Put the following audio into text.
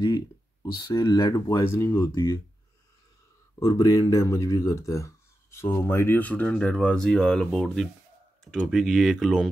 जी, उससे lead poisoning होती है और ब्रेन डैमेज भी करता है। So my dear student, that was the all about the topic. ये एक लॉन्ग।